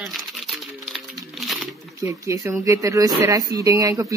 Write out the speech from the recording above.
Okey. Semoga terus serasi dengan kopi.